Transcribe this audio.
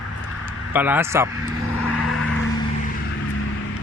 ปลาร้าสับ